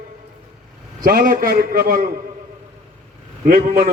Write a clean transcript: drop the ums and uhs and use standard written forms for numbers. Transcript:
చాలా కార్యక్రమాలు రేపు మనం.